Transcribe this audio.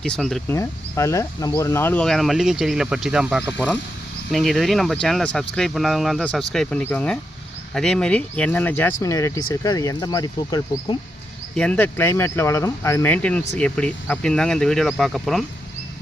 Varieties வந்திருக்குங்க. அதில் நம்ம ஒரு 4 வகையான மல்லிகை செடிகளை பற்றி தான் பார்க்க போகிறோம். நீங்கள் இதுவரையும் நம்ம சேனலை சப்ஸ்கிரைப் பண்ணாதவங்களா இருந்தால் சப்ஸ்கிரைப் பண்ணிக்கோங்க. அதேமாதிரி என்னென்ன ஜாஸ்மின் வெரைட்டிஸ் இருக்குது, அது எந்த மாதிரி பூக்கள் பூக்கும், எந்த கிளைமேட்டில் வளரும், அது மெயின்டெனன்ஸ் எப்படி அப்படின்னு தாங்க இந்த வீடியோவில் பார்க்க போகிறோம்.